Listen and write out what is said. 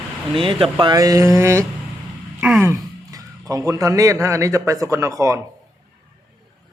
อันนี้จะไป ของคุณธเนศฮะ อันนี้จะไปสกลนคร